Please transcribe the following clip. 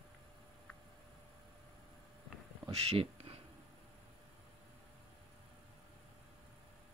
Oh shit.